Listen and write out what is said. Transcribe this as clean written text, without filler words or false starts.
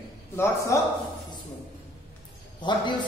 Lots of smoke. What do you